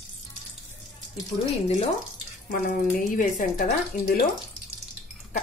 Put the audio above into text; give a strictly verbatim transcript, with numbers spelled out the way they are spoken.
ఇప్పుడు ఇందులో మనం నెయ్యి వేసాం కదా, ఇందులో.